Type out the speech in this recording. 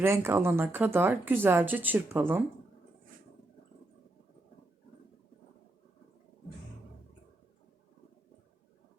Renk alana kadar güzelce çırpalım.